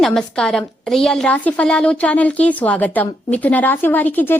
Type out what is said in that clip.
నమస్కారం. రియల్ రాశి ఫలాలు ఛానల్ కి స్వాగతం. మిథున రాశి వారికి.